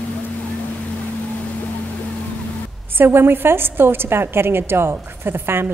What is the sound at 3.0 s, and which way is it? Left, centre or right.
A woman's voice, right.